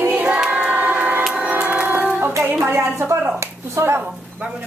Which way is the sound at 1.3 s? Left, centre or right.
Right.